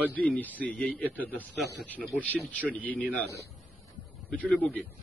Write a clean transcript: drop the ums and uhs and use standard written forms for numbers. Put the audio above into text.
Воды неси, ей это достаточно, больше ничего ей не надо. БичӀчӀулеб бугеб?